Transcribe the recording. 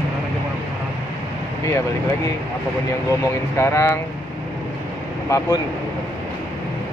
Tapi ya balik lagi, apapun yang gue omongin sekarang, apapun.